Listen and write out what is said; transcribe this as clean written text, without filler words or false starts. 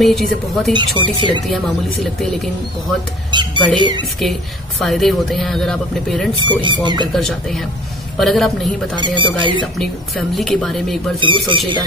ये चीज़ें बहुत ही छोटी सी लगती है, मामूली सी लगती है, लेकिन बहुत बड़े इसके फ़ायदे होते हैं अगर आप अपने पेरेंट्स को इन्फॉर्म कर कर जाते हैं। और अगर आप नहीं बताते हैं तो गाइस अपनी फैमिली के बारे में एक बार ज़रूर सोचिएगा।